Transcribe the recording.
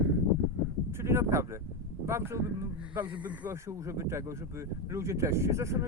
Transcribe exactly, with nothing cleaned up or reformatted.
Czyli naprawdę, bardzo bym, bardzo bym prosił, żeby tego, żeby ludzie też się zastanowili.